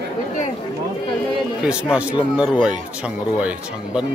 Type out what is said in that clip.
Christmas lawmna ruai, chhang ruai, chhang ban.